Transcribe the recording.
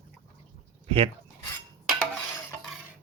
เผ็ด